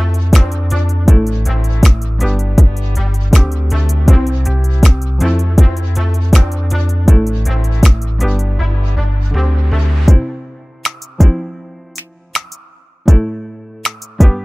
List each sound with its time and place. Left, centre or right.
0.1 s music: centre